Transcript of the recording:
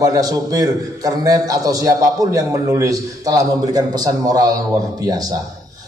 Pada supir, kernet atau siapapun yang menulis telah memberikan pesan moral luar biasa.